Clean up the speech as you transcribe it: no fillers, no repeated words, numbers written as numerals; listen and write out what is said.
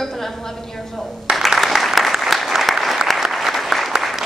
And I'm 11 years old.